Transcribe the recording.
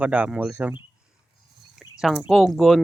Kadamo sang kugon.